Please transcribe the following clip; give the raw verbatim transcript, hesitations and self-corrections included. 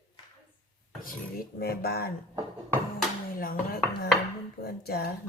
ชีวิตแม่บ้านโอ้ยหลังเลิกงานเพื่อนๆจ๋า